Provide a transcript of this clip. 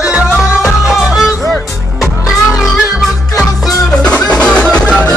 Girl, we was closer than sisters and brothers.